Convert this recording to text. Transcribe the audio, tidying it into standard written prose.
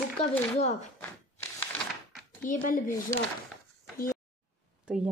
Book का भेज दो आप, ये पहले भेज दो आप। ये। तो।